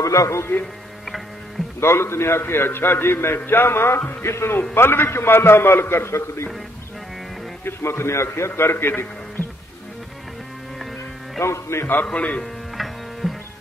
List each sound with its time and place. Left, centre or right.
0.1 s a man's voice: left
1.8 s a man's voice: left
7.6 s a man's voice: left
11.4 s a man's voice: left
12.1 s a man's voice: left
12.7 s music: centre